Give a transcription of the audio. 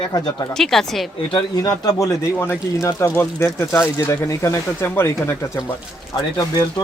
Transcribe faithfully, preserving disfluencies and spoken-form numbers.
এক হাজার টাকা। ঠিক আছে। এটার ইনারটা বলে দিই, অনেকে ইনারটা বল দেখতে চায়। এই যে দেখেন, এখানে একটা চেম্বার, এখানে একটা চেম্বার, আর এটা বেল্ট।